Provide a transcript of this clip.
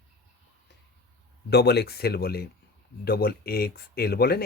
XXL বলে, XXL বলে না।